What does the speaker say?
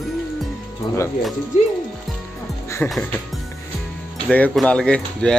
देखिए कुणाल के जो है।